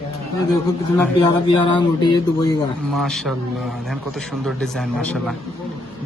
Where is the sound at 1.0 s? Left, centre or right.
Centre.